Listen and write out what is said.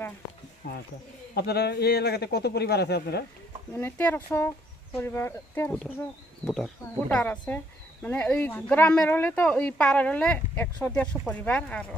আচ্ছা, আপনারা এই এলাকাতে কত পরিবার আছে আপনারা? মানে 1300 পরিবার, 1300 ভোটার। ভোটার আছে। মানে ওই গ্রামের হলে তো, ওই পাড়ার হলে 100-150 পরিবার আর।